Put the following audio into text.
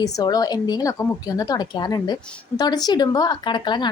ലൈസോളോ എന്തെങ്കിലുമൊക്കെ മുക്കിയൊന്ന് തുടയ്ക്കാറുണ്ട്. തുടച്ചിടുമ്പോൾ അടുക്കള.